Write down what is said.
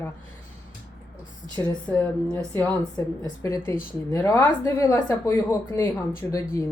Через сеанси спіритичні. Не раз дивилася по його книгам чудодійним.